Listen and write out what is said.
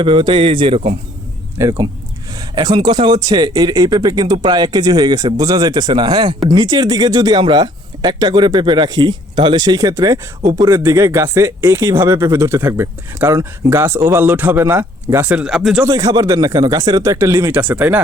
পেঁপে হতো এই যে এরকম এরকম। এখন কথা হচ্ছে এই পেঁপে কিন্তু প্রায় 1 কেজি হয়ে গেছে, বোঝা যাইতেছে না। হ্যাঁ, নিচের দিকে যদি আমরা একটা করে পেঁপে রাখি তাহলে সেই ক্ষেত্রে উপরের দিকে গাছে একইভাবে পেঁপে ধরতে থাকবে, কারণ গাছ ওভারলোড হবে না। গাছের আপনি যতই খাবার দেন না কেন গাছেরও তো একটা লিমিট আছে, তাই না?